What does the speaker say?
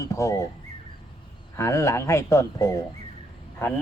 โพ หันหลังให้ต้นโพ หัน